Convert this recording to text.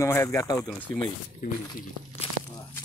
Vamos resgatar o drone. Filma aí, filma a gente aqui.